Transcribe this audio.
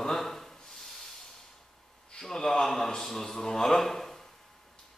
Şunu da anlamışsınızdır umarım.